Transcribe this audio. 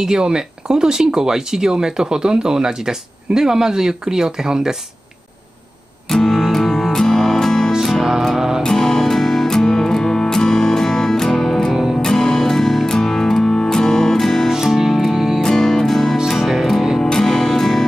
2行目、コード進行は1行目とほとんど同じです。ではまずゆっくりお手本です。